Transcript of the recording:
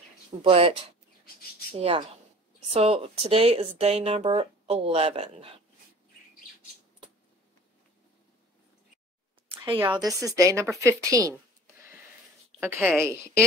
But yeah, so today is day number 11. Hey y'all, this is day number 15. Okay,